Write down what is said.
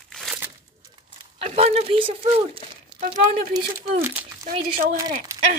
I found a piece of food. I found a piece of food. Let me just open it.